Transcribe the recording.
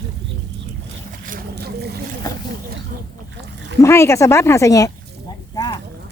ไม่กะสะบัดหาสะแยะ